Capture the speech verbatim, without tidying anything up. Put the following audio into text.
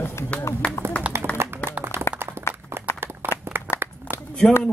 John.